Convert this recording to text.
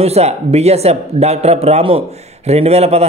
Anusha, BSF doctor of Ramu 2016.